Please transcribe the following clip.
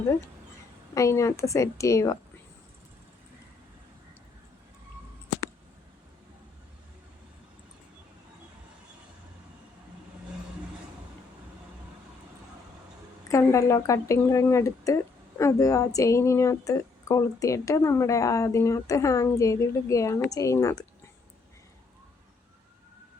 അതിനകത്ത് സെറ്റ് ചെയ്യുക. കണ്ടല്ലോ, കട്ടിങ് റിങ് എടുത്ത് അത് ആ ചെയിനിനകത്ത് കൊളുത്തിയിട്ട് നമ്മുടെ അതിനകത്ത് ഹാങ് ചെയ്തിടുകയാണ് ചെയ്യുന്നത്.